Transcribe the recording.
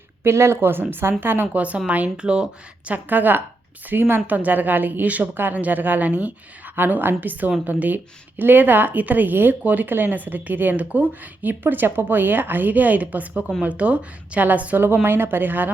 పిల్లల కోసం, సంతానం కోసం మా ఇంట్లో చక్కగా శ్రీమంతం జరగాలి, ఈ శుభకార్యం జరగాలని అనిపిస్తూ ఉంటుంది. లేదా ఇతర ఏ కోరికలైనా సరే తీరేందుకు ఇప్పుడు చెప్పబోయే 5 పసుపు కొమ్ములతో చాలా సులభమైన పరిహారం.